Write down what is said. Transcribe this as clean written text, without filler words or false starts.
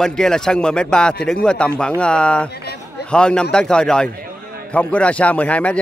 Bên kia là sân 10m3 thì đứng qua tầm khoảng hơn 5 tấc thôi rồi. Không có ra xa 12 m nha.